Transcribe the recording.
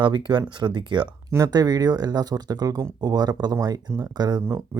സ്ഥാപിക്കുവാൻ ശ്രദ്ധിക്കുക. ഇന്നത്തെ വീഡിയോ എല്ലാ സുഹൃത്തുക്കൾക്കും ഉപകാരപ്രദമായി എന്ന് കരുതുന്നു.